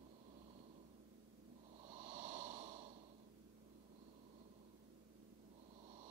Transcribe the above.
(no speech)